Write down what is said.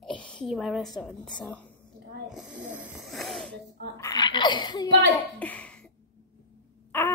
You my sword, so. Bye.